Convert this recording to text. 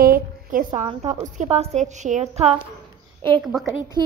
एक किसान था, उसके पास एक शेर था, एक बकरी थी।